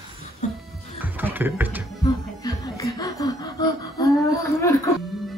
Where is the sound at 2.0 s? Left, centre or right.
Centre.